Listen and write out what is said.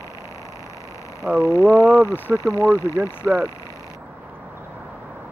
I love the sycamores against that.